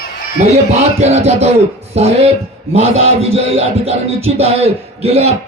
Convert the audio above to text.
मैं ये बात कहना चाहता हूँ साहेब, माझा विजय या ठिकाणी निश्चित आहे. गेल्या